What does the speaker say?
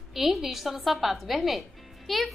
Invista no sapato vermelho. E